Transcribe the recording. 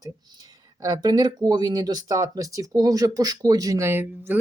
При нирковій недостатності, в кого вже пошкоджена.